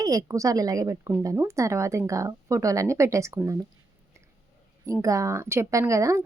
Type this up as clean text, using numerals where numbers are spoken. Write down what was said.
ఎక్కువసార్లు ఇలాగే పెట్టుకుంటాను. తర్వాత ఇంకా ఫోటోలన్నీ పెట్టేసుకున్నాను. ఇంకా చెప్పాను కదా.